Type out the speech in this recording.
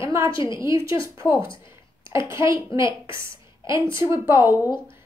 Imagine that you've just put a cake mix into a bowl.